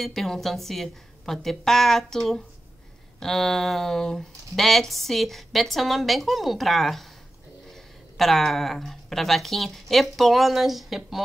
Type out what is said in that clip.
Perguntando se pode ter pato. Betsy. Betsy é um nome bem comum pra vaquinha. Epona.